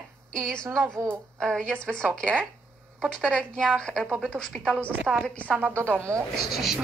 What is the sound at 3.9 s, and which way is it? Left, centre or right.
Speech, centre.